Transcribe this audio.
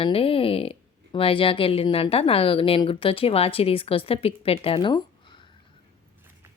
అండి, వైజాగ్ వెళ్ళిందంట. నేను గుర్తొచ్చి వాచి తీసుకొస్తే పిక్ పెట్టాను.